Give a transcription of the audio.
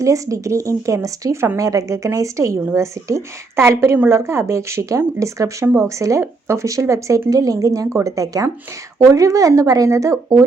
Degree in chemistry from a recognised university. താല്പര്യമുള്ളവർക്ക് അപേക്ഷിക്കാം. Description ബോക്സിൽ ഒഫീഷ്യൽ വെബ്സൈറ്റിന്റെ ലിങ്ക് ഞാൻ കൊടുത്തേക്കാം. ഒഴിവ് എന്ന് പറയുന്നത്.